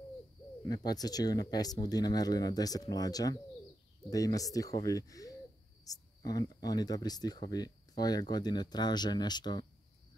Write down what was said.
Me podsjećaju na pesmu Dina Merlina 10 mlađa, gde ima stihovi, oni dobri stihovi, tvoje godine traže nešto.